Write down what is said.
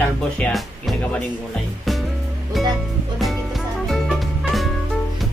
Talbo siya, ginagawa din gulay. Udag, udag dito sa amin.